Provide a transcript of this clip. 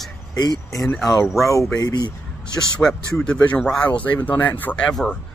8 in a row, baby. Just swept 2 division rivals. They haven't done that in forever.